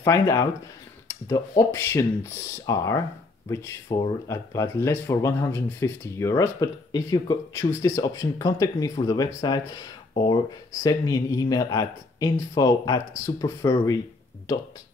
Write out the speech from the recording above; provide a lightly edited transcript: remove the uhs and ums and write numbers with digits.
Find out the options are, which for about less for 150 euros. But if you choose this option, contact me through the website or send me an email at info@superfurry.